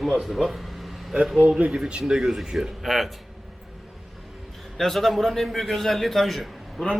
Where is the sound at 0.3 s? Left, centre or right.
Centre.